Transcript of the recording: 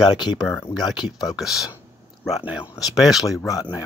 We got to keep focus right now, especially right now.